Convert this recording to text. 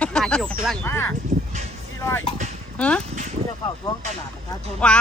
นายกลัง มา400 ฮะ จะเข้าท้วงตลาดประชาชน ว้า